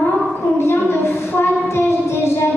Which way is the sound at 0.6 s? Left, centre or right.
Left.